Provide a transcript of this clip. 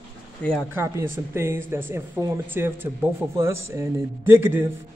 They are copying some things that's informative to both of us and indicative.